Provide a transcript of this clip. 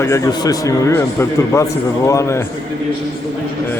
Tak jak już wcześniej mówiłem, perturbacje wywołane